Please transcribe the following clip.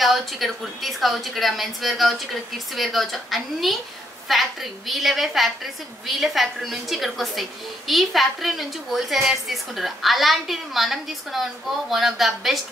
కావచ్చు, ఇక్కడ కుర్తీస్ కావచ్చు, ఇక్కడ మెన్స్ వేర్ కావచ్చు, ఇక్కడ కిడ్స్ వేర్ కావచ్చు, అన్ని ఫ్యాక్టరీ వీళ్ళవే ఫ్యాక్టరీస్, వీళ్ళ ఫ్యాక్టరీ నుంచి ఇక్కడికి వస్తాయి. ఈ ఫ్యాక్టరీ నుంచి హోల్సేలర్స్ తీసుకుంటారు. అలాంటిది మనం తీసుకున్నాం అనుకో, one of the best.